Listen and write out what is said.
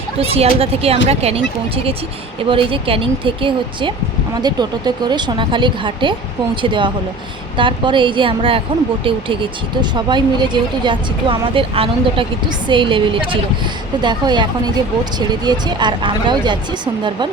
তো শিয়ালদা থেকে আমরা ক্যানিং পৌঁছে গেছি। এবার এই যে ক্যানিং থেকে হচ্ছে আমাদের টোটোতে করে সোনাখালী ঘাটে পৌঁছে দেওয়া হলো। তারপরে এই যে আমরা এখন বোটে উঠে গেছি। তো সবাই মিলে যেহেতু যাচ্ছি, তো আমাদের আনন্দটা কিন্তু সেই লেভেলের ছিল। তো দেখো এখন এই যে বোট ছেড়ে দিয়েছে আর আমরাও যাচ্ছি সুন্দরবন।